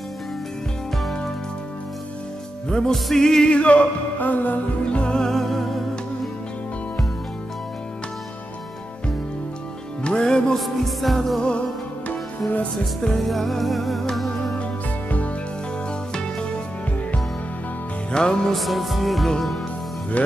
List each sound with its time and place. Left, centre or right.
2.7 s music: centre
3.5 s music: left
4.9 s music: centre
10.0 s music: centre
10.6 s music: centre
13.0 s music: centre
14.6 s music: left
18.1 s music: centre
18.5 s music: centre
20.2 s music: left